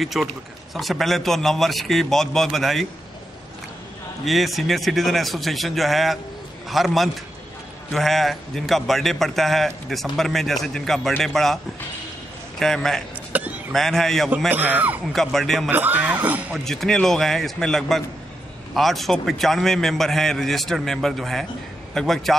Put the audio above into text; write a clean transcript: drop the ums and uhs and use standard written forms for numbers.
की चोट पर। सबसे पहले तो नववर्ष की बहुत बहुत बधाई। ये senior citizen association जो है हर मंथ जो है जिनका बर्थडे पड़ता है दिसंबर में, जैसे जिनका बर्थडे पड़ा, चाहे मैन है या वुमेन है, उनका बर्थडे हम मनाते हैं। और जितने लोग हैं इसमें लगभग 895 मेंबर हैं, रजिस्टर्ड मेंबर जो हैं, लगभग 4।